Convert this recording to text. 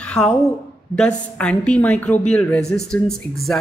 How does antimicrobial resistance exactly